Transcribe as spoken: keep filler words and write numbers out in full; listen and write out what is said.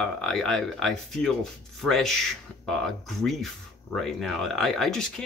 I, I, I feel fresh uh, grief right now. I, I just can't.